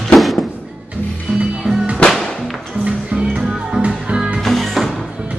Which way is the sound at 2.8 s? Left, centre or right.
Right.